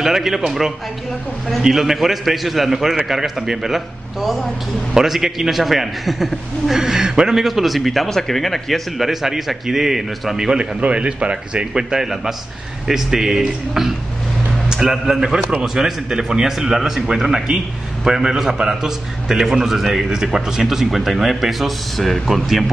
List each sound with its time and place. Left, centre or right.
0.0 s a man's voice: centre
10.8 s a man's voice: right; by 22.4 s centre